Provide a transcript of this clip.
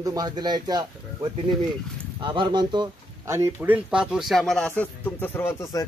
महाविद्यालयाच्या वतीने मी आभार मानतो आणि पुढील 5 वर्ष आम्हाला असंच तुमचं सर्वांचं.